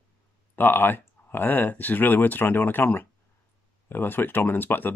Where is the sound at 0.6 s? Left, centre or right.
Left.